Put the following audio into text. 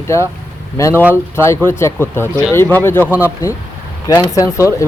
এটা manual try করে check করতে হয়। তো এইভাবে যখন আপনি ক্র্যাঙ্ক সেন্সর।